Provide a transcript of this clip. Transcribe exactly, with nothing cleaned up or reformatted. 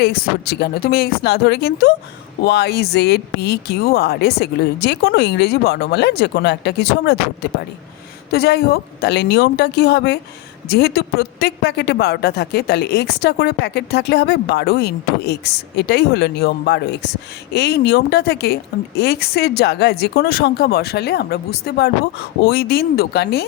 X ধরছি কেন? তুমি এক্স না ধরে কিন্তু Y, Z, P, Q, R, S এগুলো যে কোনো ইংরেজি বর্ণমালার যে কোনো একটা কিছু আমরা ধরতে পারি। তো যাই হোক, তাহলে নিয়মটা কি হবে? যেহেতু প্রত্যেক প্যাকেটে বারোটা থাকে, তাহলে এক্সট্রা করে প্যাকেট থাকলে হবে বারো ইন্টু এক্স। এটাই হলো নিয়ম, বারো এক্স। এই নিয়মটা থেকে এক্সের জায়গায় যে কোনো সংখ্যা বসালে আমরা বুঝতে পারবো ওই দিন দোকানে।